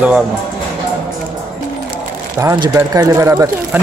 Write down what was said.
Var mı? Daha önce Berkay'la beraber hani.